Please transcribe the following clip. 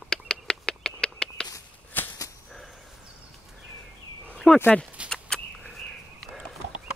Come on, Fed.